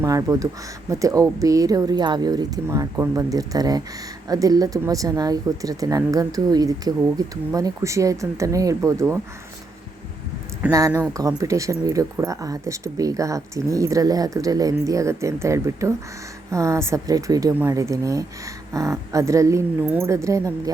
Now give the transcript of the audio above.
ಮಾಡ್ಬೋದು. ಮತ್ತು ಬೇರೆಯವರು ಯಾವ್ಯಾವ ರೀತಿ ಮಾಡ್ಕೊಂಡು ಬಂದಿರ್ತಾರೆ, ಅದೆಲ್ಲ ತುಂಬ ಚೆನ್ನಾಗಿ ಗೊತ್ತಿರುತ್ತೆ. ನನಗಂತೂ ಇದಕ್ಕೆ ಹೋಗಿ ತುಂಬಾ ಖುಷಿ ಆಯಿತು ಅಂತಲೇ ಹೇಳ್ಬೋದು. ನಾನು ಕಾಂಪಿಟೇಷನ್ ವೀಡಿಯೋ ಕೂಡ ಆದಷ್ಟು ಬೇಗ ಹಾಕ್ತೀನಿ. ಇದರಲ್ಲೇ ಹಾಕಿದ್ರೆ ಲೆಂದಿ ಆಗುತ್ತೆ ಅಂತ ಹೇಳ್ಬಿಟ್ಟು ಸಪ್ರೇಟ್ ವೀಡಿಯೋ ಮಾಡಿದ್ದೀನಿ. ಅದರಲ್ಲಿ ನೋಡಿದ್ರೆ ನಮಗೆ.